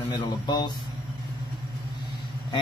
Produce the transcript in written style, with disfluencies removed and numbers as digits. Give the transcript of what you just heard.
The middle of both.